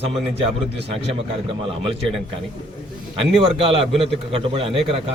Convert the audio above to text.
సంబంధించి అభివృద్ధి సంక్షేమ కార్యక్రమాలు అమలు చేయడం కానీ, అన్ని వర్గాల అభ్యున్నతికి కట్టుబడి అనేక రకాల.